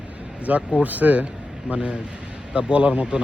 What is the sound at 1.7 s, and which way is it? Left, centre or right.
Speech, right.